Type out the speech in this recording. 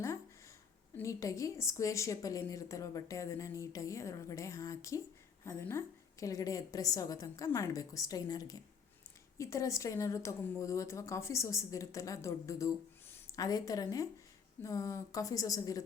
ನೀಟಾಗಿ ಸ್ಕ್ವೇರ್ ಶೇಪಲ್ಲಿ ಏನಿರುತ್ತಲ್ವ ಬಟ್ಟೆ, ಅದನ್ನು ನೀಟಾಗಿ ಅದರೊಳಗಡೆ ಹಾಕಿ ಅದನ್ನು ಕೆಳಗಡೆ ಅದು ಪ್ರೆಸ್ ಆಗೋ ತನಕ ಮಾಡಬೇಕು ಸ್ಟ್ರೈನರ್ಗೆ. ಈ ಥರ ಸ್ಟ್ರೈನರು ತೊಗೊಬೋದು, ಅಥವಾ ಕಾಫಿ ಸೋಸೋದಿರುತ್ತಲ್ಲ ದೊಡ್ಡದು, ಅದೇ ಥರನೇ ಕಾಫಿ ಸೋಸೋದಿರುತ್ತೆ.